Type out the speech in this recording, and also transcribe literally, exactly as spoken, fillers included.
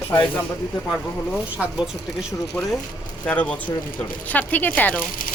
Size আমরা দিতে পারবো হলো সাত বছর থেকে শুরু করে তেরো বছরের ভিতরে। সাত থেকে তেরো।